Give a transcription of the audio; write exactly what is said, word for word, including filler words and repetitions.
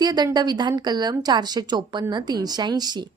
दंडविधान कलम चारशे चोपन्न, तीनशे ऐंशी.